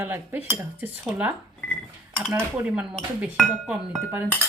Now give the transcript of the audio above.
লাগবে সেটা হচ্ছে ছোলা। আপনারা পরিমাণ মতো বেশি বা কম নিতে পারেন।